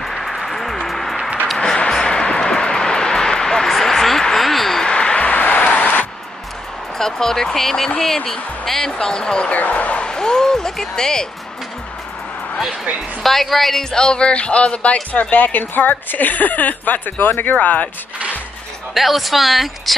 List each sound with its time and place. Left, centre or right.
0.0 s applause: centre
0.8 s a sound: centre
4.8 s a sound: centre
5.3 s a sound: left
7.0 s speech: centre
9.5 s speech: left
10.0 s speech: centre
13.2 s a woman's voice: centre
13.9 s speech: centre
15.3 s a woman's voice: left
17.6 s speech: left
18.9 s a woman's voice: centre